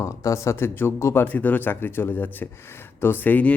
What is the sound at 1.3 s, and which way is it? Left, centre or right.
A man's voice, left.